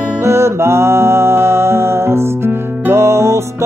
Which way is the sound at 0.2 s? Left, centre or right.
Right.